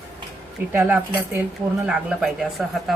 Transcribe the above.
पिठाला आपल्या तेल पूर्ण लागलं पाहिजे, असं हातावर.